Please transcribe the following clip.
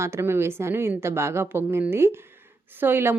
మాత్రమే వేసాను, ఇంత బాగా పొంగింది. సో ఇలా.